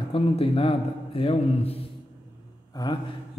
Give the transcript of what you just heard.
Quando não tem nada, é 1. Tá?